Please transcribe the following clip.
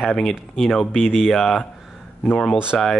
Having it, you know, be the normal size.